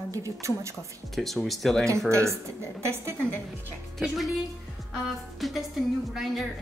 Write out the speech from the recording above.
Give you too much coffee. Okay, so we still aim for... Test it and then we'll check. Okay. Usually, to test a new grinder.